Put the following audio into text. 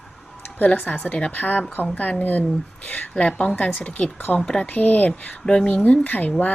เพื่อรักษาเสถียรภาพของการเงิน และป้องกันเศรษฐกิจของประเทศ โดยมีเงื่อนไขว่า